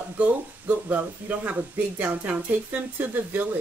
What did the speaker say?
Go. Well, if you don't have a big downtown, take them to the village.